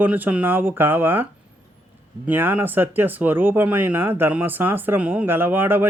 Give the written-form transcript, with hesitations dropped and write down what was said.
కొనుచున్నావు కావా? జ్ఞాన సత్య స్వరూపమైన ధర్మశాస్త్రము గలవాడవై.